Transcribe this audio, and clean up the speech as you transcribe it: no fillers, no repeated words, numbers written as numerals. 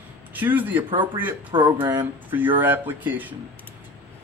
Choose the appropriate program for your application.